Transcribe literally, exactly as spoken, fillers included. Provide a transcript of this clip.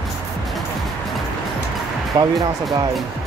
Pauwi na ako sa bahay.